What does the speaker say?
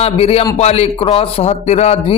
ಬಿರಿಯಂಪಾಲಿ cross ಹತ್ತಿರ.